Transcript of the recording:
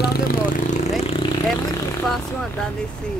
Lá onde eu moro, né? É muito fácil andar nesse.